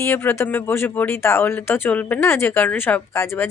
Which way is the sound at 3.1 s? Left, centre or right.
Left.